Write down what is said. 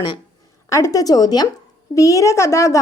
അടുത്ത ചോദ്യം, വീരകഥാ.